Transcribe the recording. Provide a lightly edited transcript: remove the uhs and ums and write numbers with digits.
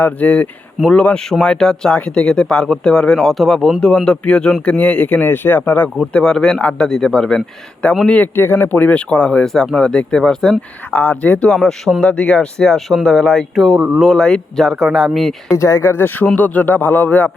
যে মূল্যবান সময়টা চা খেতে খেতে পার করতে পারবেন, অথবা বন্ধুবান্ধব প্রিয়জনকে নিয়ে এখানে এসে আপনারা ঘুরতে পারবেন, আড্ডা দিতে পারবেন। তেমনই একটি এখানে পরিবেশ করা হয়েছে, আপনারা দেখতে পারছেন। আর যেহেতু আমরা সন্ধ্যার দিকে আসছি, আর সন্ধ্যাবেলা একটু লো লাইট, যার কারণে আমি এই জায়গার যে সৌন্দর্যটা ভালোভাবে।